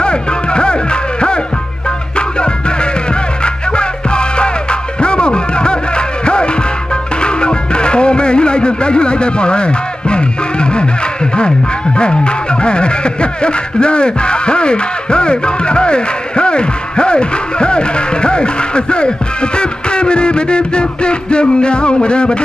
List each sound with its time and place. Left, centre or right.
0.0 s music: left
2.1 s music: left
12.6 s speech: left